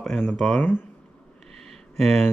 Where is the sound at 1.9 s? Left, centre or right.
Centre.